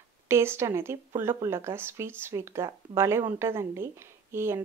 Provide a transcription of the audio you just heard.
Taste అనేది పుల్ల పుల్లగా స్వీట్ స్వీట్గా భలే ఉంటుందండి. ఈ.